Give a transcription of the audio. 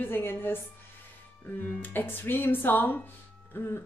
Using in his extreme song.